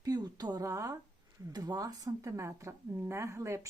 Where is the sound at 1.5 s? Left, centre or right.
Right.